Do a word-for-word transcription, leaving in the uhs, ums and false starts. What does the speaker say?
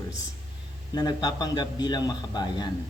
Na nagpapanggap bilang makabayan.